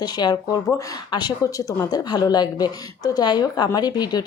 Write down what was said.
Share করব। আশা করছি তোমাদের ভালো লাগবে। তো যাই হোক, আমার এই ভিডিওটি।